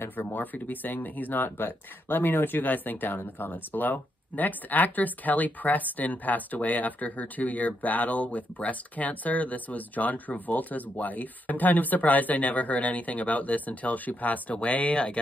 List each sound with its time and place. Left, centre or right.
0.0 s speech: left